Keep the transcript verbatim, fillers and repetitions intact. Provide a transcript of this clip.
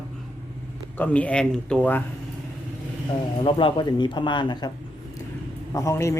ก็มีแอร์หนึ่งตัว เอ่อรอบๆก็จะมีผ้าม่านนะครับ ห้องนี้